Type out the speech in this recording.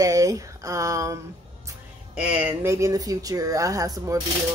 And maybe in the future I'll have some more videos.